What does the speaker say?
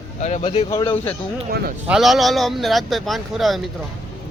અરે, બધી ખવડાવું છે, તું હું માનસ? હાલો હાલો હાલો, અમને રાજભાઈ પાન ખવડાવે મિત્રો.